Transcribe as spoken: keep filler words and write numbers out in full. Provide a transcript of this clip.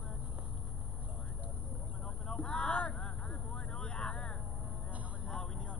Open, open, open. Yeah. Oh, we need.